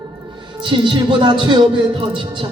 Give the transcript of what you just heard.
진실보다 죄업에 더 집착.